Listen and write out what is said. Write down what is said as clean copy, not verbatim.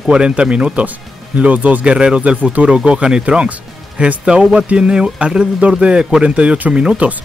40 minutos. Los dos guerreros del futuro, Gohan y Trunks. Esta OVA tiene alrededor de 48 minutos.